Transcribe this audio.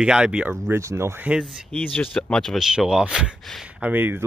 We gotta be original. He's just much of a show off. I mean,